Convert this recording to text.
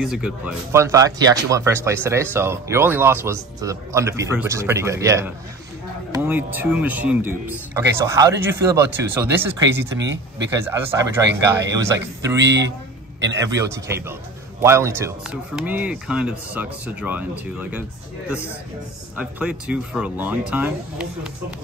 He's a good player. Fun fact, he actually won first place today, so your only loss was to the undefeated, which is pretty good. Yeah. Only 2 machine dupes. Okay, so how did you feel about 2? So this is crazy to me because as a Cyber Dragon guy, it was like 3 in every OTK build. Why only 2? So for me, it kind of sucks to draw into. Like I've played 2 for a long time.